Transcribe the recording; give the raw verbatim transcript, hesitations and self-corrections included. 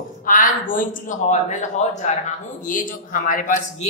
I am going to Lahore, मैं लाहौर जा रहा हूँ। ये जो हमारे पास ये।